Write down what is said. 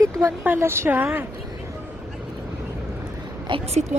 Exit 1 pala siya. Exit 1.